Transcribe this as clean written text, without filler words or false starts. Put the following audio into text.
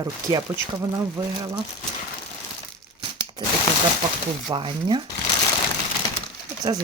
Кепочка вона виграла. Це таке запакування. Це.